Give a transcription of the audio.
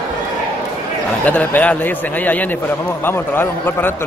A la que le pegar, le dicen ahí a Jennifer, vamos a trabajar con un golpe recto.